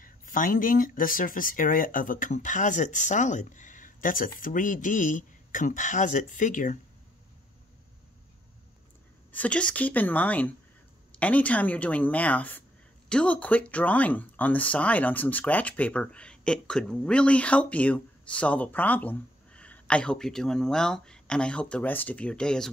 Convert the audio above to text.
Finding the surface area of a composite solid. That's a 3D composite figure. So just keep in mind, anytime you're doing math, do a quick drawing on the side on some scratch paper. It could really help you solve a problem. I hope you're doing well, and I hope the rest of your day is